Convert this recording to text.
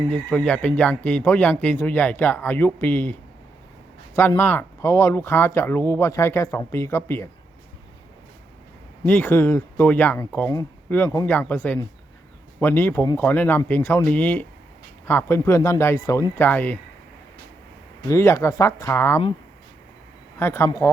ส่วนใหญ่เป็นยางจีน เพราะยางจีนส่วนใหญ่จะอายุปี สั้นมาก เพราะว่าลูกค้าจะรู้ว่าใช้แค่2 ปีก็เปลี่ยน นี่คือตัวอย่างของเรื่องของยางเปอร์เซ็นต์ วันนี้ผมขอแนะนำเพียงเท่านี้ หากเพื่อนๆท่านใดสนใจ หรืออยากจะซักถาม ให้คำขอ